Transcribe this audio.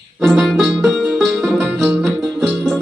(no speech)